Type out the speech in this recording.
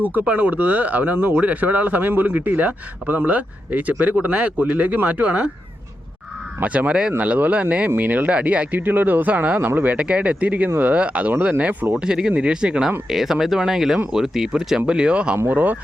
ഹുക്കപ്പാണ് കൊടുത്തത്. അവനൊന്ന് ഓടി രക്ഷപ്പെടാനുള്ള സമയം പോലും കിട്ടിയില്ല. അപ്പോൾ നമ്മൾ ഈ ചെപ്പേരിക്കുട്ടനെ കൊല്ലിലേക്ക് മാറ്റുവാണ്. മച്ചന്മാരെ, നല്ലതുപോലെ തന്നെ മീനുകളുടെ അടി ആക്ടിവിറ്റി ഉള്ള ഒരു ദിവസമാണ് നമ്മൾ വേട്ടയ്ക്കായിട്ട് എത്തിയിരിക്കുന്നത്. അതുകൊണ്ട് തന്നെ ഫ്ലോട്ട് ശരിക്കും നിരീക്ഷിക്കണം. ഏത് സമയത്ത് വേണമെങ്കിലും ഒരു തീപ്പൊരു ചെമ്പല്ലിയോ ഹമ്മൂറോ